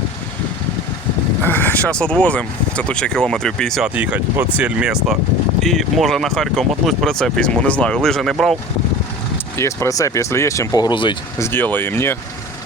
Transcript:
Зараз відвозимо, це тут ще кілометрів 50 їхати від сельместа. І може на Харків мотнусь, прицеп візьму, не знаю, лижи не брав. Є прицеп, якщо є чим погрузити, сделаем. Не.